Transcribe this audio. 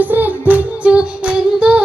ശ്രദ്ധിച്ചു എന്തോ.